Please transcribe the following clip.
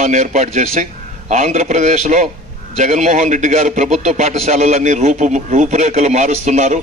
ఏర్పాటు చేసి ఆంధ్రప్రదేశ్లో జగన్మోహన్ రెడ్డి గారు ప్రభుత్వ పాఠశాలలన్నీ రూపురేఖలు మారుస్తున్నారు.